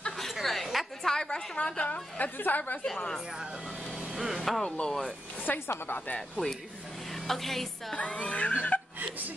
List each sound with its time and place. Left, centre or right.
0.2 s a sound: centre
1.0 s a sound: centre
1.8 s a woman's voice: left
4.1 s vehicle: centre
4.4 s speech: centre
5.5 s a woman's voice: left
6.1 s speech: centre
7.1 s a sound: centre
7.9 s music: left